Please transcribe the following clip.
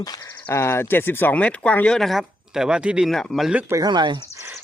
72 เมตรกว้างเยอะนะครับ แต่ว่าที่ดินอ่ะมันลึกไปข้างใน